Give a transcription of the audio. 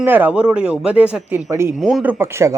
பின்னர் அவருடைய உபதேசத்தின்படி 3 பட்ச